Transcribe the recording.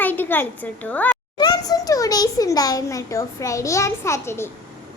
ആയിട്ട് കളിച്ചിട്ടോ. ഡാൻസും 2 ഡേയ്സ് ഉണ്ടായിരുന്നു കേട്ടോ, Friday and Saturday.